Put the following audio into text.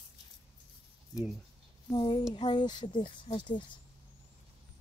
Nee, hij is dicht. Hij is dicht.